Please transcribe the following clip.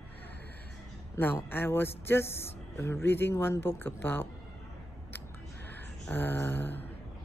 Now, I was just reading one book about